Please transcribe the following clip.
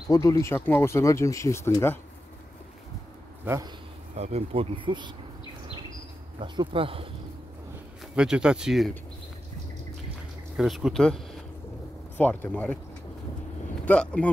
Podului și acum o să mergem și în stânga. Da? Avem podul sus, deasupra, vegetație crescută, foarte mare. Da, m-am